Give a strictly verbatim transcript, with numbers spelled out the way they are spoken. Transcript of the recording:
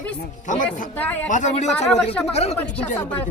थांबा, हे सुद्धा या ठिकाणी बारा माझा व्हिडिओ चालू आहे, तुम्ही करा ना तुमच्या वर्षापासून परीक्षा. पद्धतीने.